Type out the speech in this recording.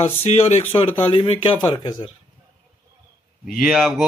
80 और 148 में क्या फ़र्क है सर? ये आपको।